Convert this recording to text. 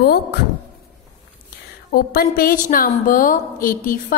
Book. Open page number 85.